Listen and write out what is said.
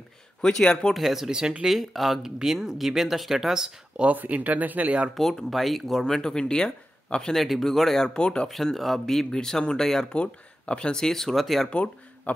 Which airport has recently been given the status of international airport by Government of India? Option A, Dibrugarh Airport. Option B, Birsa Munda Airport. Option C, Surat Airport.